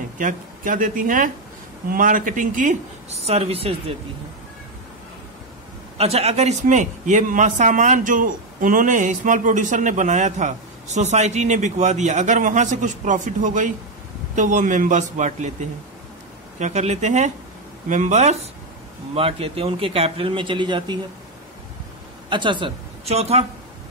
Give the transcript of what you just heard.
क्या क्या देती हैं? मार्केटिंग की सर्विसेज देती हैं। अच्छा, अगर इसमें ये सामान जो उन्होंने स्मॉल प्रोड्यूसर ने बनाया था, सोसाइटी ने बिकवा दिया, अगर वहां से कुछ प्रॉफिट हो गई तो वो मेंबर्स बांट लेते हैं। क्या कर लेते हैं? मेंबर्स बांट लेते हैं, उनके कैपिटल में चली जाती है। अच्छा सर, चौथा।